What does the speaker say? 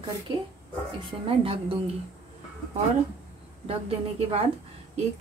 करके इसे मैं ढक दूंगी और ढक देने के बाद ये।